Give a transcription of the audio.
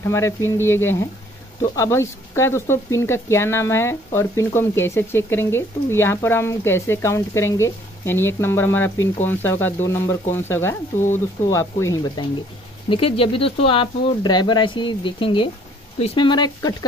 हमारे पिन दिए गए हैं। तो अब इसका दोस्तों पिन का क्या नाम है और पिन को हम कैसे चेक करेंगे, तो यहाँ पर हम कैसे काउंट करेंगे, यानी एक नंबर हमारा पिन कौन सा होगा, दो नंबर कौन सा होगा, तो दोस्तों आपको यही बताएंगे। देखिए जब भी दोस्तों आप ड्राइवर आईसी देखेंगे तो इसमें हमारा एक कट का